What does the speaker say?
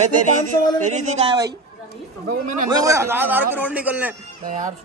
तेरी ईदी कहाँ है भाई? वो मैंने 1000 के नोट निकलने यार।